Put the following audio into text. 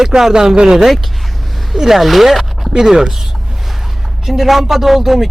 Tekrardan vererek ilerleyebiliyoruz. Şimdi rampada olduğum